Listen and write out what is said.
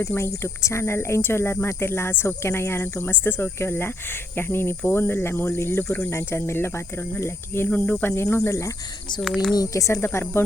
My YouTube channel. ಎಂಚ ಮಾತೆಲ್ಲ ಸೌಖ್ಯನ? ಯಾನಂತೂ ಮಸ್ತ್ ಸೌಖ್ಯ ಉಲ್ಲ. ಯಾನ್ ಇನಿ ಪೋವೊಂದುಲ್ಲ, ಮೂಲು ಇಲ್ಲು ಪೂರ ಉಂಡು, ಅಂಚ ಮೆಲ್ಲ ಪಾತೆರೊಂದುಲ್ಲ, ಏನುಂಡು ಪಂದ್ ಎನ್ನೊಂದುಲ್ಲ. ಸೊ ಇನಿ ಕೆಸರ್ದ ಪರ್ಬ.